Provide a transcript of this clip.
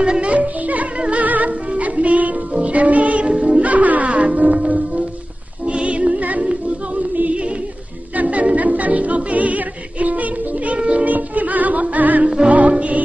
Meg sem lát, ez még sem én, na hát! Én nem tudom miért, de bennem fest a vér, és nincs, nincs, nincs ki mám a táncra.